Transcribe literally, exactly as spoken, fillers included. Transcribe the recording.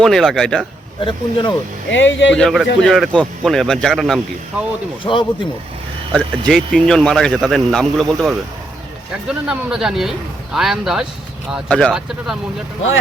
কোন এলাকা এটা? এটা কুঞ্জনগর। এই যে কুঞ্জনগর, কুঞ্জনগর কোন মানে জায়গাটার নাম কি? সভাপতি মোড়। সভাপতি মোড়। আচ্ছা, যেই তিনজন মারা গেছে তাদের নামগুলো বলতে পারবে? একজনের নাম আমরা জানি, আয়ান দাস। আর আচ্ছা। বাচ্চাটার আর মহিলাটার নাম।